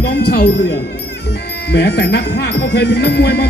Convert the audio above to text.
น้องชาวเรือ แม้แต่นักพากย์ก็เคยเป็นนักมวยมา